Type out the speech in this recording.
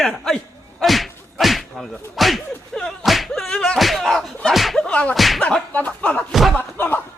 এই এই এই এই। বাবা বাবা বাবা বাবা।